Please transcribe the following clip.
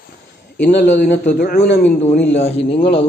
ഇന്നല്ലതിനെ തദ്ഉന മിൻ ദൂനില്ലാഹി, നിങ്ങൾ.